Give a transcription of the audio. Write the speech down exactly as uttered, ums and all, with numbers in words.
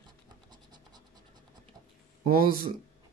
onze.